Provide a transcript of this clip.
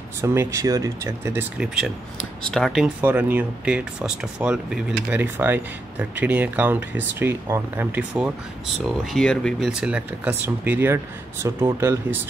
So make sure you check the description. Starting for a new update, first of all we will verify the trading account history on MT4. So here we will select a custom period. So total history.